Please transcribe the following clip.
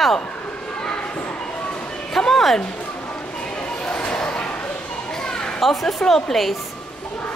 Out. Come on. Off the floor, please.